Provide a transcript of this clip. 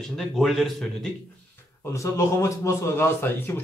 İçinde golleri söyledik. Ondan sonra Lokomotiv Moskova Galatasaray 2.5.